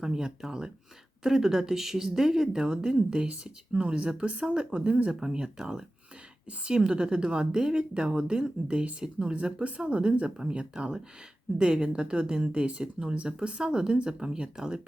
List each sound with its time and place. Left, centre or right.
0.0 s a woman's voice: centre